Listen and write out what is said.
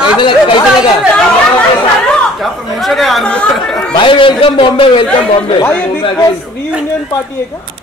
कैसा लगा, कैसा लगा? क्या प्रमोशन है यार। भाई welcome Bombay, welcome Bombay. भाई ये big boss reunion party है क्या?